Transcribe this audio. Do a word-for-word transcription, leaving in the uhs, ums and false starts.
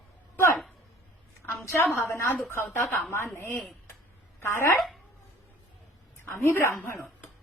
पण आमच्या भावना दुखावता कामा नयेत, कारण आम्ही ब्राह्मण आहोत.